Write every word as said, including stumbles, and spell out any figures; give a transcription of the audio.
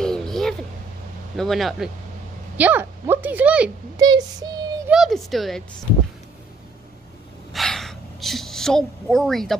No, we're not. Yeah, what is right? They see the other students. Just so worried.